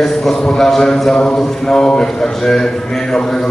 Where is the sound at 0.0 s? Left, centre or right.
Centre.